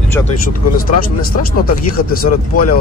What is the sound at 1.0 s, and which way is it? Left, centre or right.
Speech, left.